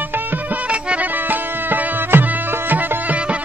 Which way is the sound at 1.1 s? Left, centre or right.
Right.